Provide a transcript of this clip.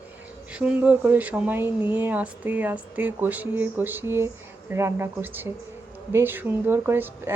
সুন্দর করে সময় নিয়ে আস্তে আস্তে কষিয়ে কষিয়ে রান্না করছে, বেশ সুন্দর করে।